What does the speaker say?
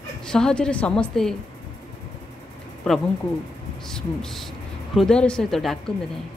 ସହଜରେ ସମସ୍ତେ ପ୍ରଭୁଙ୍କୁ ହୃଦୟର ସହିତ ଡାକନ୍ତି ନାହିଁ।